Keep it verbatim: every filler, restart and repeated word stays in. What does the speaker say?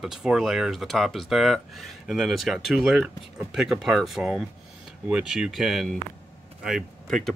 It's four layers. The top is that, and then it's got two layers of pick apart foam, which you can, I picked